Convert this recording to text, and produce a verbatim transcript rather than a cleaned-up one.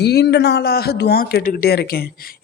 நீண்ட நாளாக துஆ கேட்டுக்கிட்டே இருக்கேன்.